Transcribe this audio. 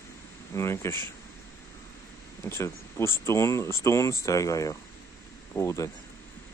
Nu, vienkārši, viņš ir pusstundu staigā jau pa ūdeni.